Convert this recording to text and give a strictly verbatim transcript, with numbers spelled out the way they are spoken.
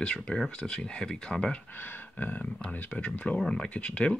Disrepair because I've seen heavy combat um, on his bedroom floor on my kitchen table.